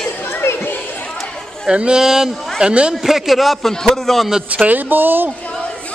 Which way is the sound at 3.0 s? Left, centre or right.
Centre.